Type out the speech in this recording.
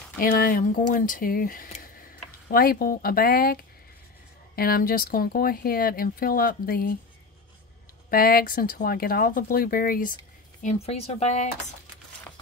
And I am going to label a bag, and I'm just going to go ahead and fill up the bags until I get all the blueberries in freezer bags.